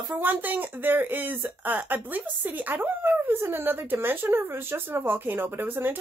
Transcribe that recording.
For one thing, there is, I believe, a city. I don't remember if it was in another dimension or if it was just in a volcano, but it was an